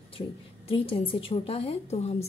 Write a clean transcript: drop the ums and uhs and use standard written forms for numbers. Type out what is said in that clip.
3। 3 10 से छोटा है तो हम